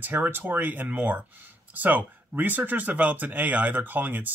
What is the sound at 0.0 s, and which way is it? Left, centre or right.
Speech, right.